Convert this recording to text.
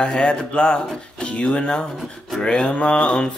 I had to block QAnon, Grandma.